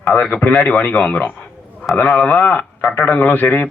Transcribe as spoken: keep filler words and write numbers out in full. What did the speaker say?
அதற்கு பின்னாடி வணிகம் வந்துடும். அதனால தான் கட்டடங்களும் சரி.